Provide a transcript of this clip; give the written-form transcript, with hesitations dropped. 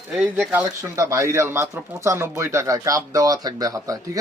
এই যে কালেকশনটা ভাইরাল, মাত্র 95 টাকায়, কাপ দেওয়া থাকবে হাতায়, ঠিক।